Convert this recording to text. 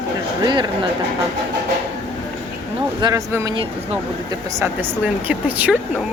Жирна така. Ну, зараз ви мені знову будете писати, слинки течуть, але.